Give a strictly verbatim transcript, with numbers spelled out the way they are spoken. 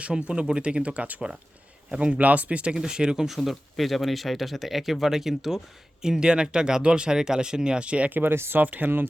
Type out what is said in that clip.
সম্পূর্ণ বডিতে কিন্তু কাজ করা এবং ব্লাউজ পিসটা কিন্তু সেরকম সুন্দর পেয়ে যাবেন এই শাড়িটার সাথে। একেবারে কিন্তু ইন্ডিয়ান একটা গাদোয়াল শাড়ির কালেকশন নিয়ে আসছি, একেবারে সফট হ্যান্ডলুম।